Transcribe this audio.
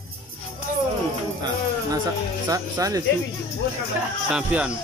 Na saa le tu sampia no.